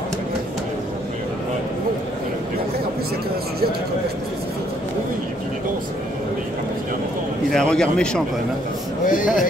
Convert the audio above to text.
Après, en plus, c'est un sujet qui est quand même vachement spécifique. Oui, et puis il est dense, mais par contre, il est important. Il a un regard méchant quand même, hein. Ouais.